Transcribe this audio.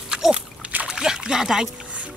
Oh, ya, ya dai.